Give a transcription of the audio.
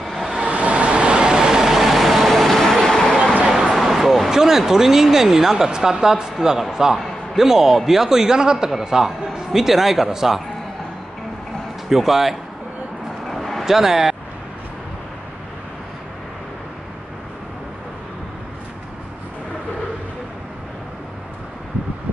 そう、去年鳥人間になんか使ったっつってたからさ、でも琵琶湖行かなかったからさ、見てないからさ。了解。じゃあね。